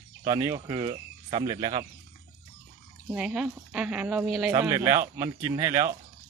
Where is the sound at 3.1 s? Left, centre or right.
Centre.